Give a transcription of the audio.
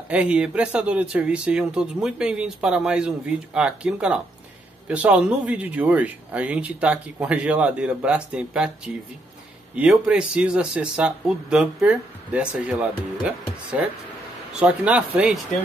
RE Prestadora de Serviço, sejam todos muito bem-vindos para mais um vídeo aqui no canal. Pessoal, no vídeo de hoje a gente está aqui com a geladeira Brastemp Ative e eu preciso acessar o damper dessa geladeira, certo? Só que na frente tem um